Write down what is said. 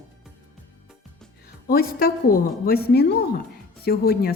Ось такого восьминога сьогодні.